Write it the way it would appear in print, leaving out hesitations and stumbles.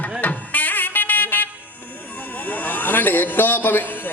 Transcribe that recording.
అనండి. యజ్ఞోపవి.